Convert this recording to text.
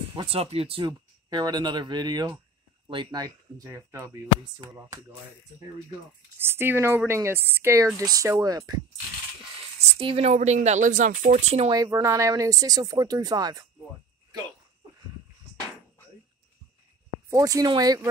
What's up, YouTube? Here with another video. Late night in JFW. These two are about to go at it. So here we go. Steven Oberding is scared to show up. Steven Oberding that lives on 1408 Vernon Avenue, 60435. One, go. 1408.